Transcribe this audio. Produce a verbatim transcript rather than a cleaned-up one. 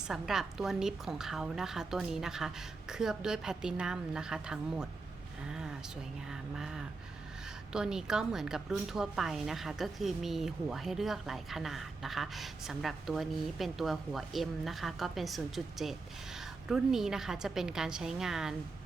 สำหรับตัว nib ของเขานะคะ ตัวนี้นะคะเคลือบด้วยแพลตินัมนะคะทั้งหมด สวยงามมาก ตัวนี้ก็เหมือนกับรุ่นทั่วไปนะคะ ก็คือมีหัวให้เลือกหลายขนาดนะคะสำหรับตัวนี้เป็นตัวหัว M นะคะ ก็เป็น ศูนย์จุดเจ็ด รุ่นนี้นะคะจะเป็นการใช้งาน